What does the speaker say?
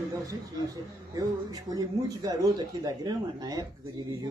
Então você tinha. Eu escolhi muitos garotos aqui da Grama, na época que eu dirigi.